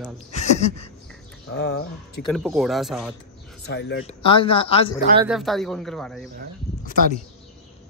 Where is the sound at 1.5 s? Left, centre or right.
Left.